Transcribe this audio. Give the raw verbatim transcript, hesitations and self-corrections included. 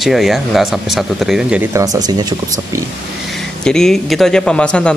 Ya, nggak sampai satu triliun, jadi transaksinya cukup sepi. Jadi gitu aja pembahasan tentang.